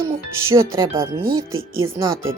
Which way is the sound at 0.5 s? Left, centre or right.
Centre.